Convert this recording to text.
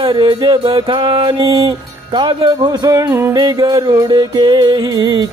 अर्ज बखानी। काग भुसुंडी गरुड़ के ही।